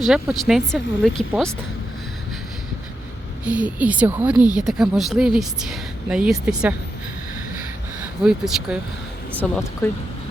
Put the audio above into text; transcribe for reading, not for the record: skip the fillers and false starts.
Вже почнеться Великий пост. І сьогодні є така можливість наїстися випічкою солодкою.